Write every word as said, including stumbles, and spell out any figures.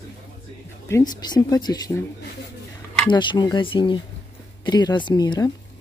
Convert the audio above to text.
В принципе, симпатичные. В нашем магазине три размера.